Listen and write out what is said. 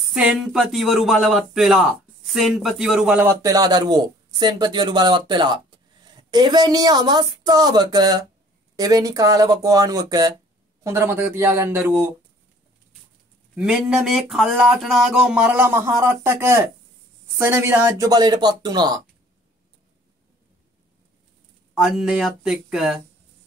සෙන්පතිවරු බලවත් වෙලා. සෙන්පතිවරු බලවත් වෙලා දරුවෝ. සෙන්පතිවරු බලවත් වෙලා. එවැනි අවස්ථාවක, එවැනි කාලවකවානුවක හොඳට මතක තියාගන්න දරුවෝ, මෙන්න මේ කල්ලාට නාගව මරලා මහරට්ටක සෙනවි රාජ්‍ය බලයට පත් වුණා. අන්න එයත් එක්ක.